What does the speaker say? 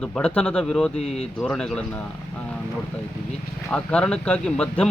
ಬಡತನದ ವಿರೋಧಿ ಧೋರಣೆಗಳನ್ನು ನೋಡ್ತಾ ಇದ್ದೀವಿ. ಆ ಕಾರಣಕ್ಕಾಗಿ ಮಧ್ಯಮ.